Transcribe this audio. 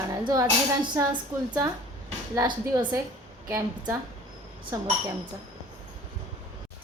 जो आज हिरांशच्या स्कूलचा लास्ट दिवस आहे कॅम्पचा, समर कॅम्पचा.